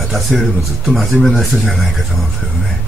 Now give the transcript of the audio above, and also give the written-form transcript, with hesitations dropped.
私よりもずっと真面目な人じゃないかと思うんですけどね。